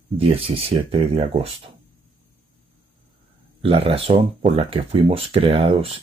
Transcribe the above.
17 de agosto. La razón por la que fuimos creados.